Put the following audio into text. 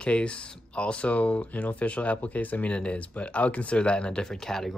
Case also an official Apple case? I mean, it is, but I would consider that in a different category.